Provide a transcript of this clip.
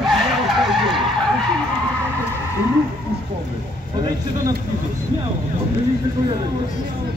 Ruch puszkowy. Podejdźcie do nas bliżej, śmiało. Licytujemy.